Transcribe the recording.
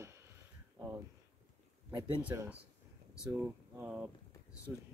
adventurous. So.